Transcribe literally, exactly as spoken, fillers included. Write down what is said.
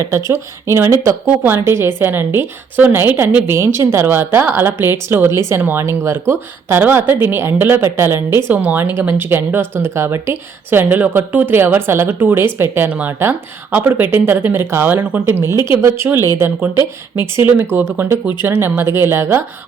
పెట్టచ్చు. నేను అన్నీ తక్కువ క్వాంటిటీ చేశానండి. సో నైట్ అన్ని వేయించిన తర్వాత అలా ప్లేట్స్లో వదిలేసాను మార్నింగ్ వరకు. తర్వాత దీన్ని ఎండలో పెట్టాలండి. సో మార్నింగ్ మంచిగా ఎండ వస్తుంది కాబట్టి సో ఎండలో ఒక two three hours అలాగా టూ డేస్ పెట్టాను అనమాట. అప్పుడు పెట్టిన తర్వాత మీరు కావాలనుకుంటే మిల్లుకి ఇవ్వచ్చు, లేదనుకుంటే మిక్సీలో మీకు ఓపిక ఉంటే కూర్చొని నెమ్మదిగా ఇలాగా.